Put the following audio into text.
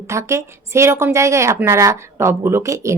থাকে সেই রকম জায়গায় আপনারা টবগুলোকে এনে।